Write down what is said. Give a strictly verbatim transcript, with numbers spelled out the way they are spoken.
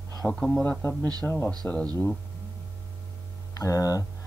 حکم مرتب می‌شه و سر از او.